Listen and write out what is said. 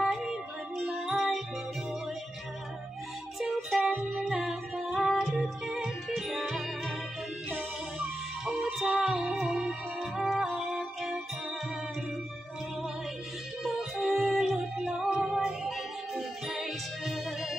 วันไม้บ่โรยรา เจ้าเป็นนางฟ้าหรือเทพธิดา บนดอยโอ้เจ้าหงฟ้า แก้วตาหลุดลอยบ่คือหลุดลอย คือใครเชิญ